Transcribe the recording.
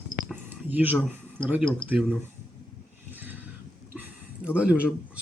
Їжа радіоактивна. А далі вже.